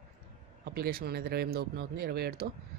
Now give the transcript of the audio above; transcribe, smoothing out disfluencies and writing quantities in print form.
Application అనేది 28 open అవుతుంది. 27తో.